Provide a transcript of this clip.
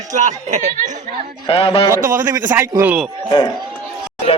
হ্যাঁ, কত বছর দেখবি সাইকেল খুলবো। হ্যাঁ।